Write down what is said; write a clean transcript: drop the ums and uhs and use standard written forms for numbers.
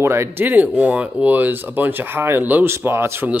What I didn't want was a bunch of high and low spots from the